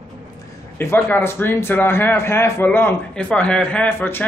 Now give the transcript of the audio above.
If I gotta scream till I have half a lung, if I had half a chance.